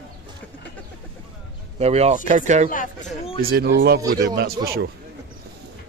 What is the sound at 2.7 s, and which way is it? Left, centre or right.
Speech, left.